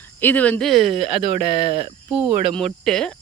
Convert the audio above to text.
இது வந்து அதோட பூவோட மொட்டு.